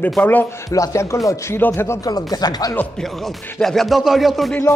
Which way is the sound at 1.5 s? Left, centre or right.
Left.